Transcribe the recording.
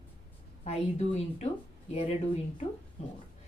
5 into 2 into 3.